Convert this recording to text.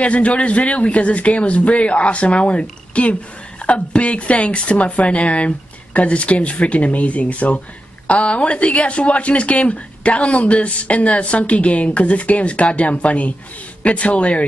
Guys enjoyed this video because this game is very awesome. I want to give a big thanks to my friend Aaron because this game's freaking amazing. So I want to thank you guys for watching this game. Download this in the Sunky game because this game is goddamn funny. It's hilarious.